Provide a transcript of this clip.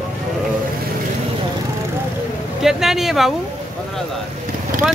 कितना नहीं है बाबू? 15,000।